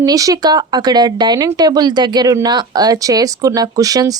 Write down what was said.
నిషిక అక్కడ dining table దగ్గరున్న చేసుకున్న కుషన్స్.